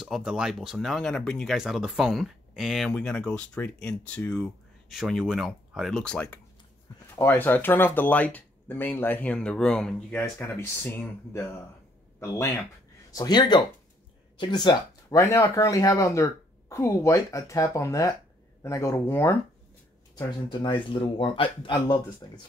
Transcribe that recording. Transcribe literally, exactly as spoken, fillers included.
Of the light bulb. So now I'm gonna bring you guys out of the phone and we're gonna go straight into showing you, you know, how it looks like. All right, so I turn off the light, the main light here in the room, and you guys gonna be seeing the, the lamp. So here you go. Check this out. Right now I currently have it under cool white. I tap on that, then I go to warm. It turns into a nice little warm. I, I love this thing. It's